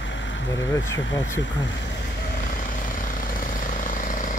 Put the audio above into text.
Drveće bacukano.